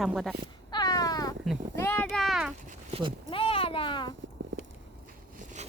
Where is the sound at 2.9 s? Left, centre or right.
Right.